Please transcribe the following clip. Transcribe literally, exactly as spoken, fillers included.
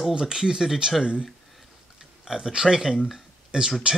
All the Q thirty-two, uh, the tracking is returned.